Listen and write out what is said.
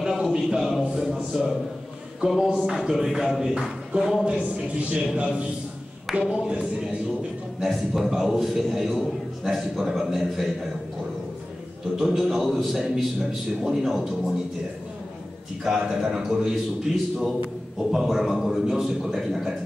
Mon frère, ma soeur, commence à te regarder. Comment est-ce que tu gères ta vie? Comment est-ce que tu Merci mpona baofe na yo, merci mpona bamerveille na yo, Nkolo. Totondi yo na oyo osali, miso na biso emoni na oyo tomoni te. Tika Tata na Nkolo Yesu Kristo opambola makolo nyonso ekotaki na kati.